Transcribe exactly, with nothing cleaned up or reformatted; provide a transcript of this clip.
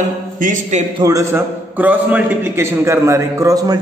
ही step थोडंसं cross multiplication करणार आहे. क्रॉस.